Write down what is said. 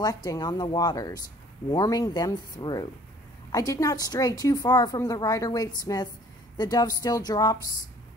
Reflecting on the waters, warming them through. I did not stray too far from the Rider-Waite-Smith. The dove still drops.